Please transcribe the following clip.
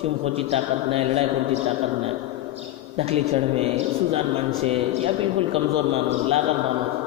Gym करची ताकद नाही, लढाई करची ताकद नाही, धाकली चढमे सुजान माणसे या बिलकुल कमजोर माणूस, लागर माणूस.